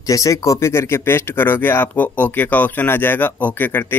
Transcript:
जैसे ही कॉपी करके पेस्ट करोगे आपको ओके का ऑप्शन आ जाएगा। ओके करते